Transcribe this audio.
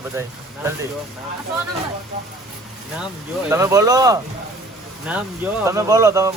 બધાય જલ્દી. નામ જો. તમે બોલો. નામ જો. તમે બોલો, તમે.